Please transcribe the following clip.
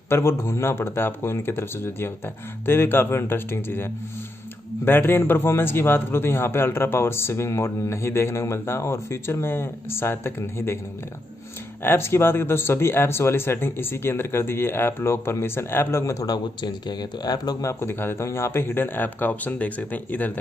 पर वो ढूंढना पड़ता है आपको इनकी तरफ से जो दिया होता है। तो ये भी काफ़ी इंटरेस्टिंग चीज़ है। Battery and performance की बात करूँ तो यहाँ पे ultra power saving mode नहीं देखने को मिलता और फ्यूचर में शायद तक नहीं देखने को मिलेगा। ऐप्स की बात करें तो सभी ऐप्स वाली सेटिंग इसी के अंदर कर दी गई है। App lock, permission, app lock में थोड़ा बहुत चेंज किया गया। तो ऐप लॉक मैं आपको दिखा देता हूँ। यहाँ पे हिडन ऐप का ऑप्शन देख सकते हैं इधर तक।